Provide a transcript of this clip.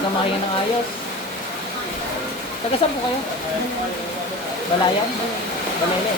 Makahinga ng ayos. Taga saan po kayo? Balayan? Balele.